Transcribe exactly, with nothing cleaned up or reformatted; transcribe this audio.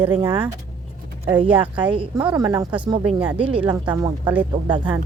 Diri nga area kay mao ra man ang fast moving niya, dili lang ta magpalit og daghan.